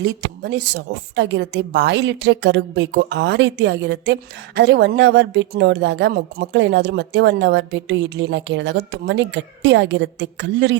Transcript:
ತುಂಬಾ ಸಾಫ್ಟಾಗಿರುತ್ತೆ, ಬಾಯಿಲಿಟ್ಟರೆ ಕರಗಬೇಕು ಆ ರೀತಿ ಆಗಿರುತ್ತೆ. ಆದರೆ 1 ಅವರ್ ಬಿಟ್ಟು ನೋಡಿದಾಗ ಮಕ್ಕಳೇನಾದರೂ ಮತ್ತೆ 1 ಅವರ್ ಬಿಟ್ಟು ಇಡ್ಲಿನ ಕೇಳಿದಾಗ ತುಂಬಾ ಗಟ್ಟಿಯಾಗಿರುತ್ತೆ, ಕಲ್ಲು.